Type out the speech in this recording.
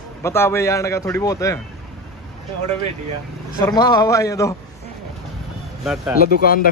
बता भाई यार का थोड़ी बहुत है। थोड़ा बैठ गया। शर्मा हुआ ये तो। ला दुकान।